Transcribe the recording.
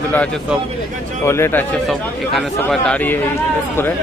আছে, সব টয়লেট আছে, সব এখানে সবাই দাঁড়িয়ে ইউজ করে।